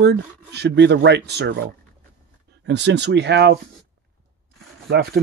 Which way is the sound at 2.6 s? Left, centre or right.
Right.